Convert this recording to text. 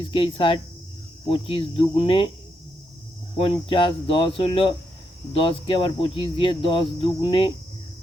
KG 60, 25 দুগুণে 50, 10 হলো, 10কে আবার 25 দিয়ে 10 দুগুণে।